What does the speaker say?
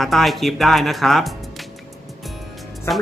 ใต้คลิปได้นะครับ